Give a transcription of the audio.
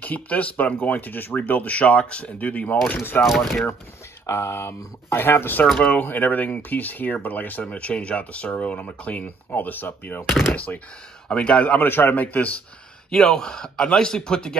Keep this, but I'm going to just rebuild the shocks and do the emulsion style on here. I have the servo and everything piece here, but like I said, I'm going to change out the servo and I'm going to clean all this up, you know, pretty nicely. I mean, guys, I'm going to try to make this, you know, a nicely put together.